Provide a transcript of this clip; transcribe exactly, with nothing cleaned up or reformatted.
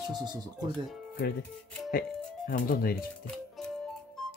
そうそうそうそう、これで。これで。はい。あ、もうどんどん入れちゃって。